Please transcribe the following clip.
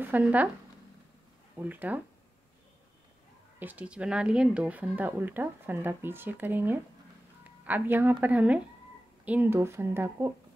फंदा उल्टा स्टिच बना लिए, दो फंदा उल्टा, फंदा पीछे करेंगे। अब यहाँ पर हमें इन दो फंदा को